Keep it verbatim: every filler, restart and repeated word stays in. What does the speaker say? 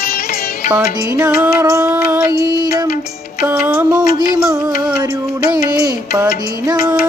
പതിനാറായിരം കാമുകിമാരുടെ പതിനാ.